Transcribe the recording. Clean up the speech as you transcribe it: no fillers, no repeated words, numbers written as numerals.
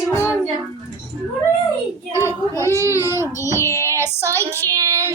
Yes, I can.